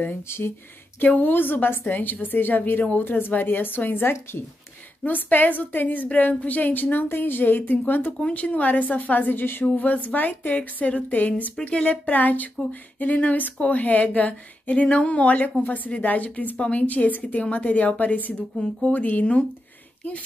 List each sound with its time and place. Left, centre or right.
1.0 s speech: left
1.3 s a woman's voice: left
5.0 s a woman's voice: left
8.2 s a woman's voice: left
9.7 s a woman's voice: left